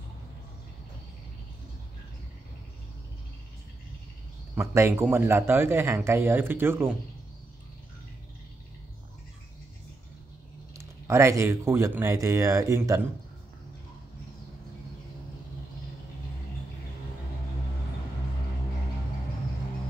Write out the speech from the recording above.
Mặt tiền của mình là tới cái hàng cây ở phía trước luôn. Ở đây thì khu vực này thì yên tĩnh.